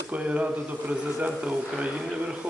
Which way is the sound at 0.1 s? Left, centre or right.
Right.